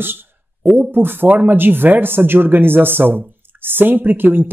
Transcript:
ou por forma diversa de organização, sempre que o